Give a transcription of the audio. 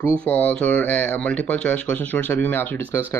True false और multiple choice question students अभी मैं आपसे डिस्कस कर।